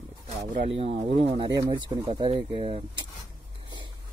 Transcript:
அவரும் நிறைய முயற்சி பண்ணி பார்த்தாரு.